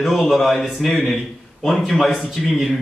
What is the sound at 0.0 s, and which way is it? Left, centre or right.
Speech, centre.